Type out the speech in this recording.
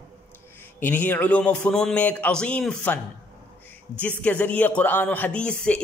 इन्हीं उलूम व फ़ुनून में एक अज़ीम फ़न जिसके ज़रिए कुरान और हदीस से।